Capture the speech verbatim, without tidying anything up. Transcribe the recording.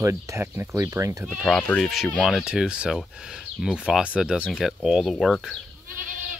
Could technically bring to the property if she wanted to, so Mufasa doesn't get all the work.